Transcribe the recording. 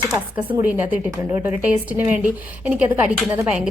കസ്കസും കൂടി ഇതിന്റെ അകത്ത് ഇട്ടിട്ടുണ്ട് കേട്ടോ, ഒരു ടേസ്റ്റിന് വേണ്ടി. എനിക്കത് കടിക്കുന്നത് ഭയങ്കര.